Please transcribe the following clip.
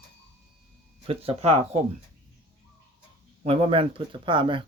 พฤษภาคม หมายว่าแม่นพฤษภาไหม